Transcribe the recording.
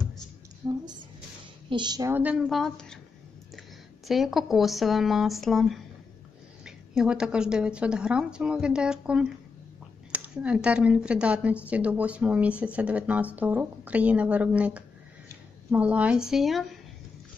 Ось. І ще один butter. Це є кокосове масло. Його також 900 грам в цьому відерку. Термін придатності до 8 місяця 2019 року. Країна-виробник Малайзія.